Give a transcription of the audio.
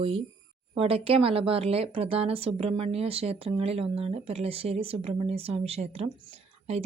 വടക്കേ മലബാറിലെ പ്രധാന സുബ്രഹ്മണ്യ ക്ഷേത്രങ്ങളിൽ ഒന്നാണ് പെരളശ്ശേരി സുബ്രഹ്മണ്യസ്വാമി ക്ഷേത്രം.